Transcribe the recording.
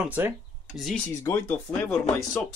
Eh? This is going to flavor my soups.